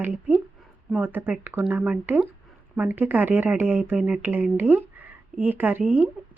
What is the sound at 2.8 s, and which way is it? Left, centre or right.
Speech, right.